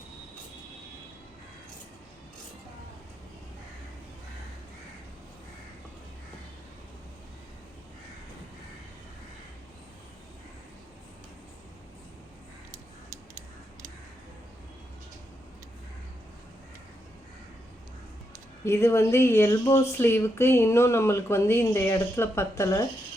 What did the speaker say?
இது வந்து எல்போ ஸ்லீவுக்கு இன்னும் நம்மளுக்கு வந்து இந்த இடத்துல பத்தலை.